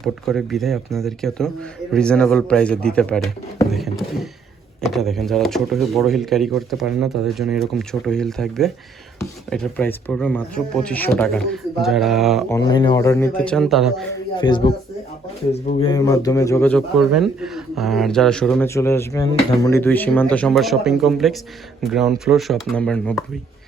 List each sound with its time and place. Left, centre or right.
0.0 s a man's voice: centre
12.5 s speech: centre
14.3 s speech: centre
15.9 s a man's voice: centre